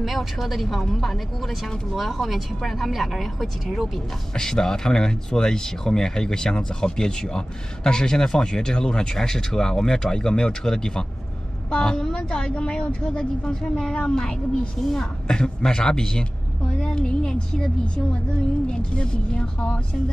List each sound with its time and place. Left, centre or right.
0.0 s speech: centre
4.4 s a woman's voice: centre